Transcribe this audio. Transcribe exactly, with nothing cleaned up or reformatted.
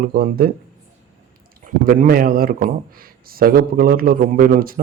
உங்களுக்கு வந்து வெண்மையாக தான் இருக்கணும். சிகப்பு கலரில் ரொம்ப இருந்துச்சுன்னா.